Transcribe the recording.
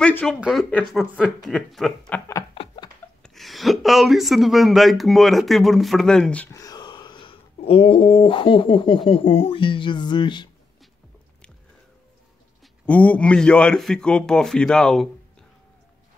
Vejam bem esta saqueta. Alisson, Van Dijk, Morata e Bruno Fernandes. Oh, Jesus. O melhor ficou para o final.